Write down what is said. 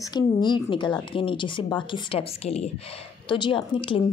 Skin NEET निकल आती है नीचे से बाकी स्टेप्स के लिए। तो जी आपने क्लीन।